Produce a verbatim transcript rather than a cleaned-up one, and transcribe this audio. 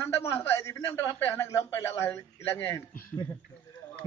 Dah mah pak di benam dah apa anak lampai lah hilangin.